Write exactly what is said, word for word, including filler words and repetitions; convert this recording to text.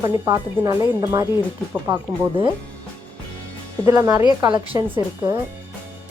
பண்ணி பார்த்ததுனால இந்த மாதிரி இருக்குது இப்போ பார்க்கும்போது. இதில் நிறைய கலெக்ஷன்ஸ் இருக்குது.